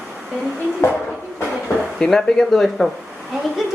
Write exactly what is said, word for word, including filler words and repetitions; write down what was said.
എനിക്കും ചിന്നാപ്പിക്കും. ചിന്നാപ്പിക്ക് എന്തുവാ ഇഷ്ടം? എനിക്ക്.